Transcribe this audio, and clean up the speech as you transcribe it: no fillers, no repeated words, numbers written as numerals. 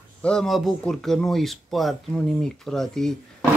Bă, mă bucur că nu-i spart, nu nimic, frate.